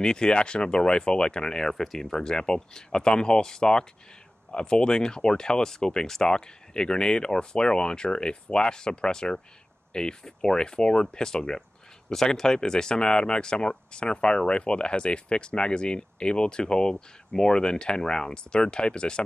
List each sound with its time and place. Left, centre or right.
0.0 s speech: centre